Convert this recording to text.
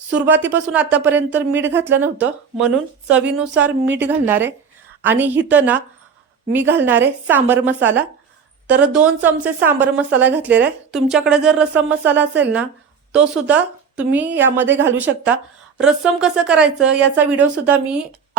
सुरुवातीपासून आतापर्यंत मीठ घातलं नव्हतं, म्हणून चवीनुसार मीठ घालणार आहे. आणि इथं ना मी घालणार आहे सांबर मसाला. तर 2 चमचे सांबर मसाला घातलेला आहे. तुमच्याकडे जर रसम मसाला असेल ना तो सुद्धा तुम्ही यामध्ये घालू शकता. रसम कसं करायचं याचा व्हिडिओसुद्धा मी